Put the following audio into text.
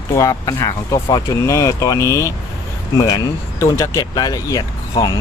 ตัวปัญหาของตัว Fortuner ตัวนี้ เหมือนตูนจะเก็บรายละเอียดของ